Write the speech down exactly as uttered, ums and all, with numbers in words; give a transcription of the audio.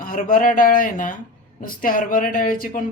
हरभरा डाळ आहे ना, नुसते हरभरा डाळीची पण.